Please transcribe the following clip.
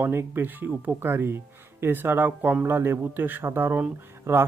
অনেক বেশি উপকারী। এছাড়াও কমলা লেবুতে সাধারণ।